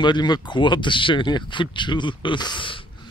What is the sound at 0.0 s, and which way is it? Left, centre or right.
Speech, centre.